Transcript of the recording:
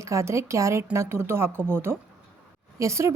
ಬೇಕಾದರೆ ಕ್ಯಾರೆಟ್ನ ತುರಿದು ಹಾಕೋಬೋದು. ಹೆಸರು.